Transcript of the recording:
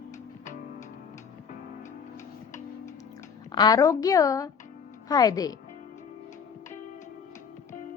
आरोग्य फायदे.